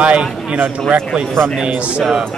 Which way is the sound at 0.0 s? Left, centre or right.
Right.